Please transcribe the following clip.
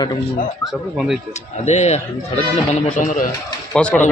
ಸ್ವಲ್ಪ ಬಂದೈತೆ. ಅದೇ ಸಡಕ್ನ ಬಂದ್ಬಿಟ್ಟು ಅಂದ್ರೆ. ಪಾಸ್ಪೋರ್ಟ್.